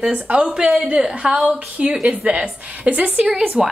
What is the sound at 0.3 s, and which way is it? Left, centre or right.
Speech, right.